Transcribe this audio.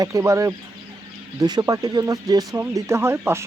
একেবারে 200 পাখির জন্য যে শ্রম দিতে হয়, 500।